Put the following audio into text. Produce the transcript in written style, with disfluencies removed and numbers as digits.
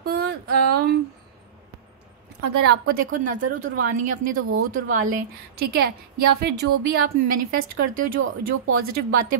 अगर आपको देखो नज़र उतरवानी है अपनी तो वो उतरवा लें, ठीक है। या फिर जो भी आप मैनिफेस्ट करते हो, जो पॉजिटिव बातें।